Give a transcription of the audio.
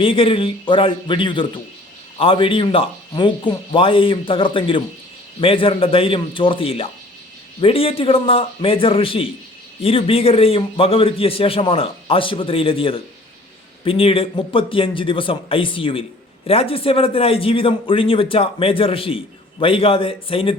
ഭീകരരിൽ ഒരാൾ വെടിയുതിർത്തു. ആ വെടിയുണ്ട മൂക്കും വായയും തകർത്തെങ്കിലും മേജറിന്റെ ധൈര്യം ചോർത്തിയില്ല. വെടിയേറ്റ് കിടന്ന മേജർ ഋഷി ഇരു ഭീകരരെയും വകവരുത്തിയ ശേഷമാണ് ആശുപത്രിയിലെത്തിയത്. പിന്നീട് 35 ദിവസം ICUവിൽ. രാജ്യസേവനത്തിനായി ജീവിതം ഒഴിഞ്ഞുവെച്ച മേജർ ഋഷി വൈകാതെ സൈന്യത്തിൽ.